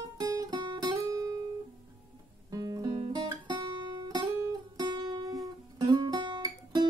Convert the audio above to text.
(no speech)